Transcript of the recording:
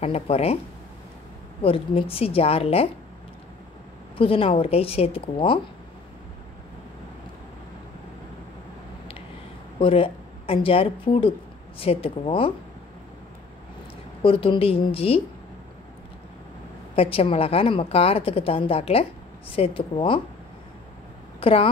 பண்ண போகிறேன். ஒரு மிக்சி ஜாரில் புதினா ஒரு கை சேர்த்துக்குவோம். ஒரு 5-6 பூடு சேர்த்துக்குவோம். ஒரு துண்டு இஞ்சி, பச்சை மிளகா நம்ம காரத்துக்கு தகுந்தாக்கில் சேர்த்துக்குவோம்.